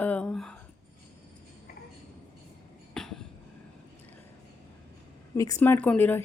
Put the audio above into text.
Mix ಮಾಡ್ಕೊಂಡಿರೋ.